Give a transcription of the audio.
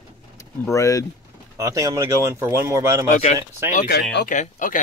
Bread. I think I'm going to go in for one more bite of my Sandy Sand. Okay.